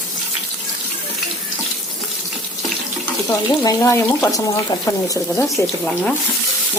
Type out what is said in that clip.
இப்போ வந்து வெங்காயமும் பச்சை மிளகாயும் கட் பண்ணி வச்சுருக்கிறத சேர்த்துக்கலாங்க.